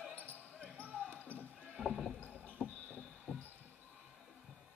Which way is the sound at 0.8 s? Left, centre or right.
Right.